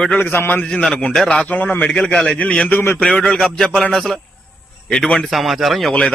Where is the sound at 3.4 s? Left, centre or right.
Centre.